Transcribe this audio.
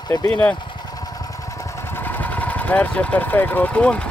Bine, merge perfect rotund.